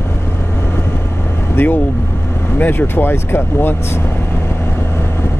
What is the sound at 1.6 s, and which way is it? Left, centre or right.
Speech, left.